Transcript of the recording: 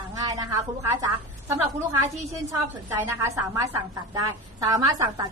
ง่ายนะคะ คุณลูกค้าจ๋าสำหรับคุณลูกค้าที่ชื่นชอบสนใจนะคะ สามารถสั่งตัดได้ สามารถสั่งตัด